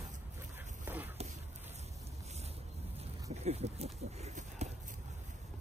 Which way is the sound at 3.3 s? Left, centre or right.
Right.